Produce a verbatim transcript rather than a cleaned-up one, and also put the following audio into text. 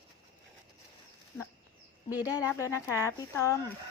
บีได้รับแล้วนะคะ พี่ต้อม